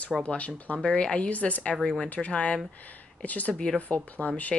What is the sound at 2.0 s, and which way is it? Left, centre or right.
Speech, left.